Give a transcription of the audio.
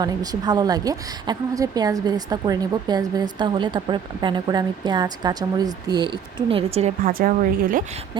অনেক বেশি ভালো লাগে। এখন হচ্ছে পেঁয়াজ বেরেস্তা করে নিব। পেঁয়াজ বেরেস্তা হলে তারপরে প্যানে করে আমি পেঁয়াজ কাঁচামরিচ দিয়ে একটু নেড়েচেড়ে ভাজা হয়ে গেলে।